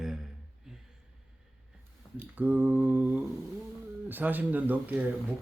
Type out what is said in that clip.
그 40년 넘게.